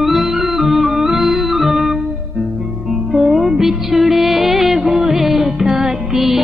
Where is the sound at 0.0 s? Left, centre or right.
Centre.